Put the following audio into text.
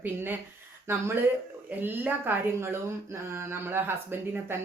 പിന്നെ നമ്മൾ എല്ലാ കാര്യങ്ങളും നമ്മളെ ഹസ്ബൻഡിനെ തന്നെ.